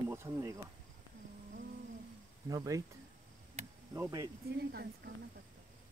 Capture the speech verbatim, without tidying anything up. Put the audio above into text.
못 샀네 이거. No bait? No bait. いちねんかん使わなかった。